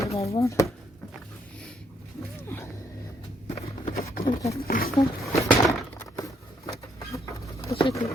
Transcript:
Kadar var. Evet arkadaşlar. Bu şekilde.